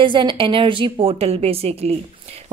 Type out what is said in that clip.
Is an energy portal basically.